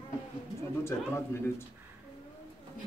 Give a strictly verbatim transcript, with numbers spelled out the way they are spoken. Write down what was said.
Sans doute c'est trente minutes.